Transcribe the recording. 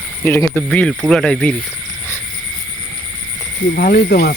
এটা কিন্তু বিল, পুরাটাই বিল। ভালোই তো মাছ।